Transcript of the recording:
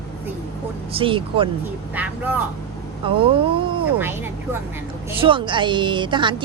สี่คน สี่คน ถีบสามล้อ โอ้ สมัยนั้นช่วงนั้นโอเค ช่วงไอ้ทหาร